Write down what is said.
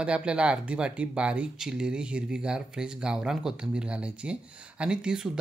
आपल्याला अर्धी वाटी बारीक चिरलेली हिरवीगार फ्रेश गावरान कोथिंबीर घालायची आणि तीसुद्धा.